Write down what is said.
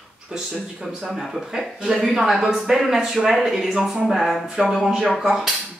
Je sais pas si ça se dit comme ça, mais à peu près. Je l'avais eu dans la box Belle au naturel et les enfants, bah, fleur d'oranger encore.